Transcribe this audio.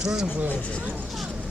Що він?